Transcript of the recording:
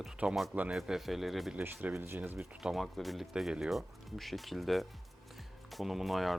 Tutamakla NPF'leri birleştirebileceğiniz bir tutamakla birlikte geliyor. Bu şekilde konumunu ayarlıyorsunuz.